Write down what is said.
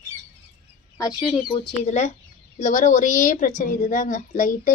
அஸ்வினி பூச்சி இதில் வர ஒரே பிரச்சனை இதுதாங்க. லைட்டாக.